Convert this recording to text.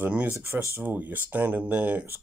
The music festival, you're standing there, it's